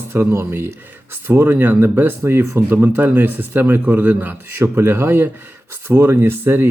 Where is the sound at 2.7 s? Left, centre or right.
Right.